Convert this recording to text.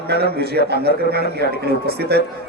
Madam, Vijaya Pangarkar madam या ठिकाणी उपस्थित आहेत.